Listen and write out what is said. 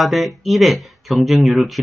4대 1의 경쟁률을